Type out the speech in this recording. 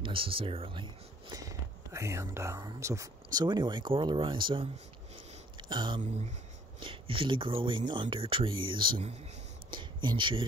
Necessarily. And so anyway, Corallorhiza, usually growing under trees and in shaded